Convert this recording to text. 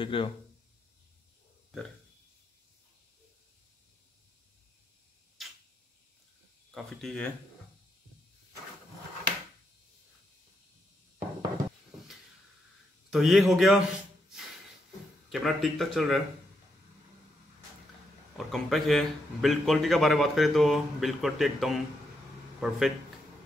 देख रहे हो इधर काफ़ी ठीक है। तो ये हो गया, कैमरा ठीक ठाक चल रहा है और कॉम्पैक्ट है। बिल्ड क्वालिटी के बारे में बात करें तो बिल्ड क्वालिटी एकदम परफेक्ट।